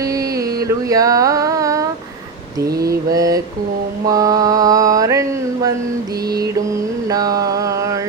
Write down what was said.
தேவகுமாரன் வந்திடும் நாள்.